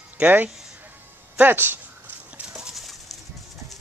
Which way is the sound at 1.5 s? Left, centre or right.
Right.